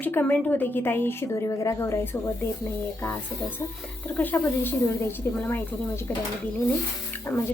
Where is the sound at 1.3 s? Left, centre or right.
Left.